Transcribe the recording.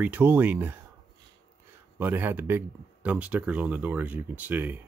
Retooling, but it had the big dumb stickers on the door, as you can see.